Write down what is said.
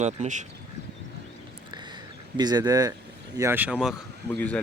Atmış. Bize de yaşamak bu güzel.